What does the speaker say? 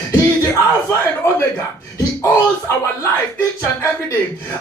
He is the Alpha and Omega. He owns our life each and every day.